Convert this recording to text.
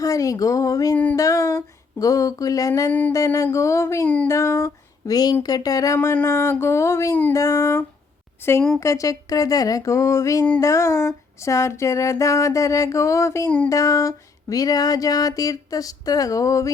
Hari Govinda గోకులనందన Govinda Venkataramana Govinda శంఖచక్రధర Govinda సార్జరదాధర Govinda విరాజాతీర్థస్థ.